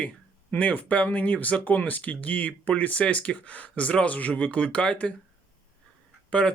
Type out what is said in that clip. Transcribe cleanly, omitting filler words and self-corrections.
Не впевнені в законності дії поліцейських, зразу ж викликайте. Перед